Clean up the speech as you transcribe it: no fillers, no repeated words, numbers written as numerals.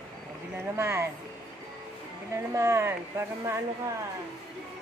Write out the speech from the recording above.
Kabila naman. Kabila naman. Para maano ka.